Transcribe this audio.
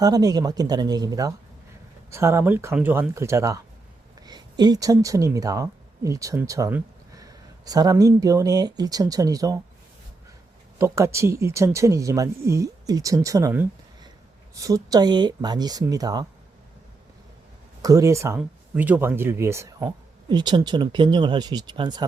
사람에게 맡긴다는 얘기입니다. 사람을 강조한 글자다. 일천천입니다. 일천천. 사람인 변의 일천천이죠. 똑같이 일천천이지만 이 일천천은 숫자에 많이 씁니다. 거래상 위조 방지를 위해서요. 일천천은 변형을 할 수 있지만